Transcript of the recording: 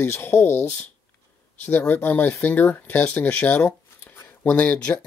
These holes, see that right by my finger, casting a shadow? When they